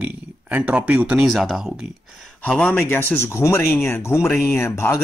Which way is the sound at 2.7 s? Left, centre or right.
Left.